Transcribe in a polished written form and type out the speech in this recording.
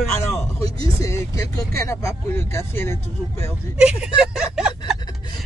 Alors, Rudy, c'est quelqu'un qui n'a pas pris le café, elle est toujours perdue.